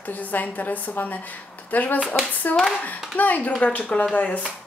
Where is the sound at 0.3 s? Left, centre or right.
Left.